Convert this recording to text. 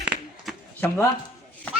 શમલા.